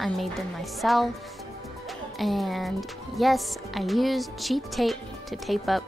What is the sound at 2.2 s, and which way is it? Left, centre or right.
Speech, centre.